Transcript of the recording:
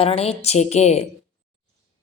કારણ એ જ છે કે.